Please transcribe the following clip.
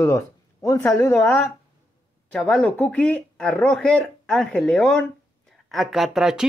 Un saludo a Chavalo Cookie, a Roger, Ángel León, a Catrachito.